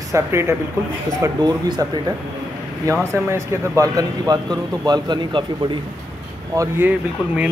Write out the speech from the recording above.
Separate है बिल्कुल, इसका डोर भी सेपरेट है। यहाँ से मैं इसकी अगर बालकनी की बात करूँ तो बालकनी काफ़ी बड़ी है और ये बिल्कुल मेन।